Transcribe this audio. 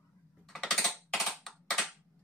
(no speech)